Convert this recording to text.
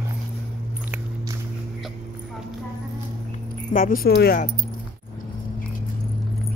बाबू सो यार।